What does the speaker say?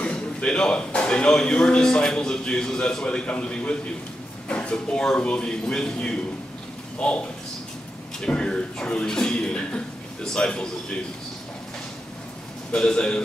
They know it. They know you are disciples of Jesus. That's why they come to be with you. The poor will be with you always if you're truly being disciples of Jesus. But as I